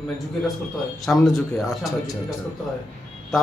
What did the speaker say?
ঝুঁকে কাজ করতে হয়। সামনে ঝুঁকে, আচ্ছা আচ্ছা আচ্ছা। কাজ করতে হয়। তা।